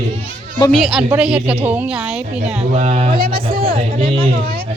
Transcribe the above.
บ่มีอันบ่ได้เฮ็ดกระทงยายปีเนี้ย ถือว่า ก็เลยมาซื้อ ก็เลยมาลอย นะ